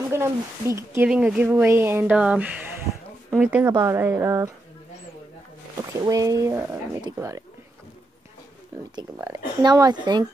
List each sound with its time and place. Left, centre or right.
0.1 s speech: centre
6.0 s speech: centre
8.9 s speech: centre